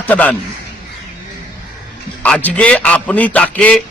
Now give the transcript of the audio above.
আজকে আপনি তাকে